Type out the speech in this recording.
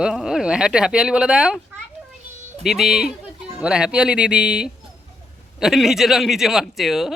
হ্যাঁ, হ্যাপি হোলি বলে দাও দিদি, বলে হ্যাপি হোলি দিদি। নিজের রং নিজে মাখছে ও।